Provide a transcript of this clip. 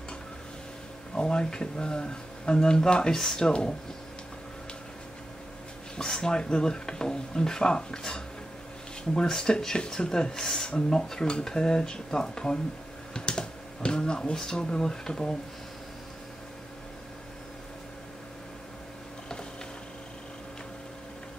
I like it there. And then that is still slightly liftable. In fact, I'm going to stitch it to this and not through the page at that point, and then that will still be liftable.